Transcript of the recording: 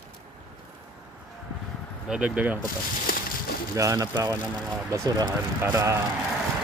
Dadagdagan ko pa. Maghahanap pa ako ng mga basurahan para.